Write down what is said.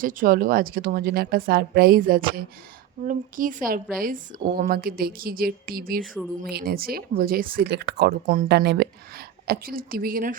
চলো আজকে তোমার জন্য একটা সারপ্রাইজ আছে। বললাম কী সারপ্রাইজ? ও আমাকে দেখি যে টিভির শোরুমে এনেছে, বলছে সিলেক্ট করো কোনটা নেবে। অ্যাকচুয়ালি টিভি কেনার।